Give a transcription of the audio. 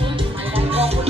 ไม่ได้ของคุณ